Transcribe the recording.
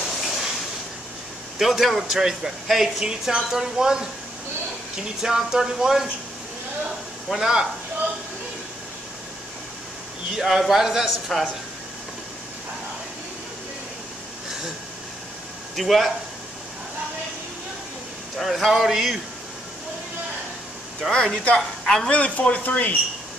Don't tell Trace, but hey, can you tell I'm 31? Can you tell I'm 31? No. Why not? Yeah, why does that surprise you? Do what? Darn, how old are you? Darn, you thought I'm really 43.